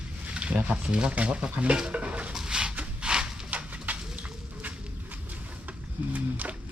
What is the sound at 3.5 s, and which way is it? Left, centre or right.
Bird, right.